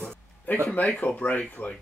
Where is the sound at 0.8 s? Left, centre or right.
Left.